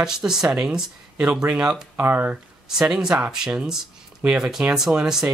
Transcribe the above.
Touch the settings, it'll bring up our settings options. We have a cancel and a save.